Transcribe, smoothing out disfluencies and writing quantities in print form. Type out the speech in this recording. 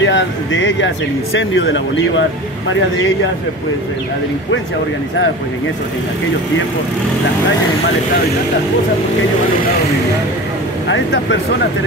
De ellas el incendio de la Bolívar, varias de ellas pues la delincuencia organizada pues en aquellos tiempos, las calles en mal estado y tantas cosas que ellos han logrado vivir. A estas personas tenemos